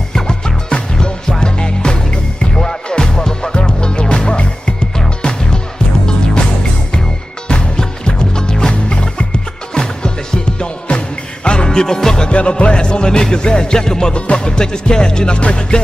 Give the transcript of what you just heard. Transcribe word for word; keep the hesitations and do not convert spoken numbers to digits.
Don't try to act crazy, or I tear this motherfucker up, wouldn't give a fuck. Cause that shit don't faze me. I don't give a fuck, I got a blast on the nigga's ass. Jack a motherfucker, take his cash, then I spray that.